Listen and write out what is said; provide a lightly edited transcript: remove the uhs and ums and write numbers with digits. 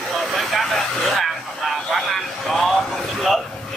Với các cửa hàng hoặc là quán ăn có công suất lớn.